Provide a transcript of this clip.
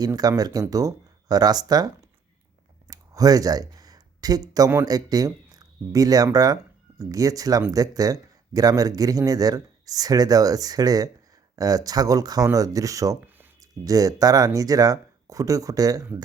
ইনকামের কিন্তু রাস্তা হয়ে যায়। ঠিক তেমন একটি বিলে আমরা গিয়েছিলাম দেখতে, গ্রামের গৃহিণীদের ছেড়ে ছাগল খাওয়ানোর দৃশ্য, যে তারা নিজেরা খুঁটে খুঁটে।